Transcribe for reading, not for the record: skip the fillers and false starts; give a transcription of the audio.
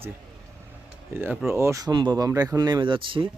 আপনার অসম্ভব। আমরা এখন নেমে যাচ্ছি।